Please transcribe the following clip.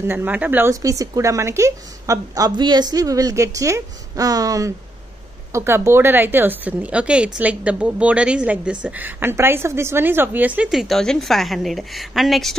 అనమాట. Blouse piece కూడా మనకి obviously we will get a ఒక బోర్డర్ అయితే వస్తుంది. Okay, it's like the border is like this, and price of this one is obviously 3500. And next.